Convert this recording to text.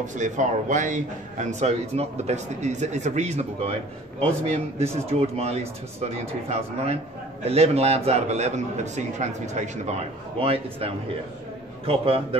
Obviously far away, and so it's not the best, it's a reasonable guide. Osmium, this is George Miley's study in 2009. 11 labs out of 11 have seen transmutation of iron. Why? It's down here. Copper, there